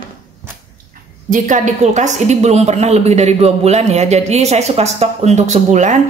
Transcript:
Jika di kulkas ini belum pernah lebih dari 2 bulan ya. Jadi saya suka stok untuk sebulan.